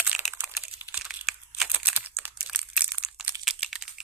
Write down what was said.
(no speech)